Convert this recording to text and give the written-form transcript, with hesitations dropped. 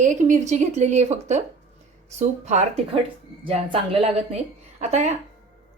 एक मिरची घेतलेली आहे फक्त. सूप फार तिखट चांगलं लागत नाही. आता.